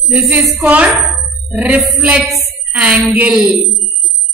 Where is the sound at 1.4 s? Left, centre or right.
Centre.